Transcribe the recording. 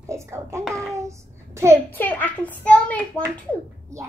Let's go again, guys. 2, 2. I can still move 1, 2. Yeah.